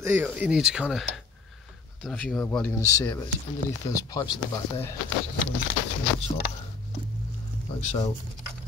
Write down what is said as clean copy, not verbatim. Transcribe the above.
You need to kind of, I don't know if you well you're going to see it, but it's underneath those pipes at the back there. So one, two on top, like so.